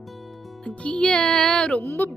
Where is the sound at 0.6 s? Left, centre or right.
Left.